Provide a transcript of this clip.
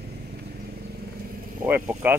Ovo je pokazatelj.